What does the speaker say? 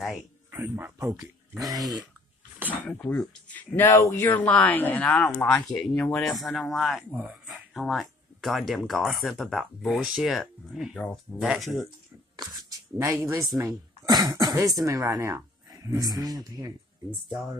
Nate. He might poke it. Nate. Quit. No, you're lying, and I don't like it. You know what else I don't like? What? I don't like goddamn gossip about bullshit. I ain't gossip about shit. Nate, you listen to me. Listen to me right now. This man up here and his daughter.